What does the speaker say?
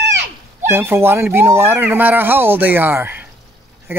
Them for wanting to be in the water, no matter how old they are.